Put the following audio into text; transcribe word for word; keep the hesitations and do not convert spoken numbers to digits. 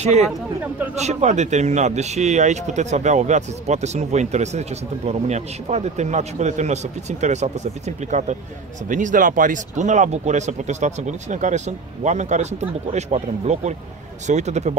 Ce, ce v-a determinat, deși aici puteți avea o viață, poate să nu vă intereseze ce se întâmplă în România, ce v-a determinat, ce vă determină să fiți interesată, să fiți implicată, să veniți de la Paris până la București să protestați în condițiile în care sunt oameni care sunt în București, poate în blocuri, se uită de pe